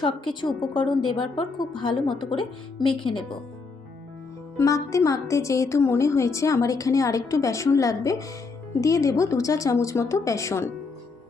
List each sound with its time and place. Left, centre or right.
0.0 s speech: centre
4.5 s a woman's voice: centre